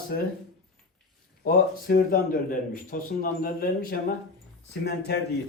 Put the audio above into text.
O sığırdan döllenmiş, tosundan döllenmiş ama simenter diye.